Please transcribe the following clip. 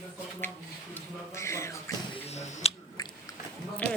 Evet.